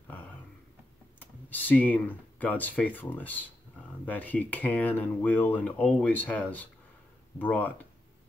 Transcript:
Seeing God's faithfulness, that He can and will and always has brought